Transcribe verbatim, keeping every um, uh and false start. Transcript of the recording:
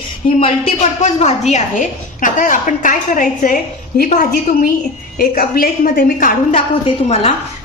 ही multipurpose भाजी आहे. आता आपण काय करायचंय, ही भाजी तुम्ही एक प्लेटमध्ये मी काढून दाखवते तुम्हाला.